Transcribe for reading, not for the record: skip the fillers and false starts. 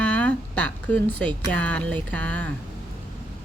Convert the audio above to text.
ตักขึ้นใส่จานเลยค่ะ